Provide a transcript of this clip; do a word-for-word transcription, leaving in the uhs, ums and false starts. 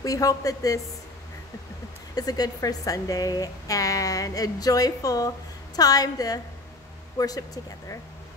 We hope that this is a good first Sunday and a joyful time to worship together.